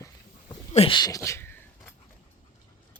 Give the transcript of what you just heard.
Eşek.